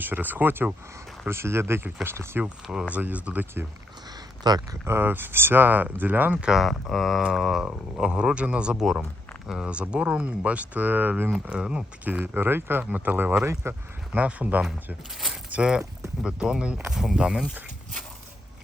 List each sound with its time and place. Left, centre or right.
0.0 s speech: right
2.4 s speech: centre
4.4 s speech: right
4.9 s speech: right
6.4 s speech: centre
7.6 s speech: centre; by 13.7 s right
14.1 s speech: centre
15.3 s a sound: centre
16.2 s speech: centre